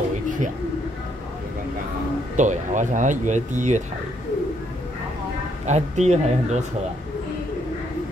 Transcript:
我一跳。对啊，我还想要以为第一月台，啊，第一月台有很多车啊。